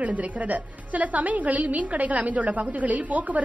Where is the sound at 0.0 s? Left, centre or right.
Right.